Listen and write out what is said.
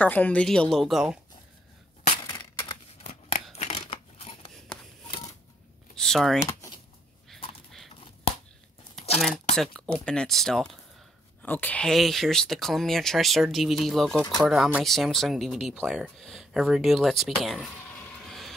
Home Video logo. Sorry. I meant to open it still. Okay, here's the Columbia TriStar DVD logo card on my Samsung DVD player. Ever do, let's begin.